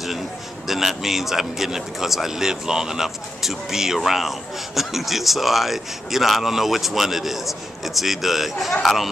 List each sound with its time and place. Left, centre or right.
0.7 s a man's voice: centre